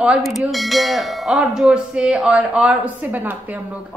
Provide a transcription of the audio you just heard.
और वीडियोस और जोर से और उससे बनाते हैं हम लोग।